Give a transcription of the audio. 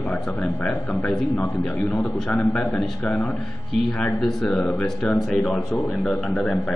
Parts of an empire comprising North India. You know the Kushan Empire, Kanishka and all, he had this western side also under the empire.